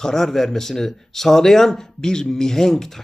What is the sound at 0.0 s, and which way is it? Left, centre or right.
Speech, centre.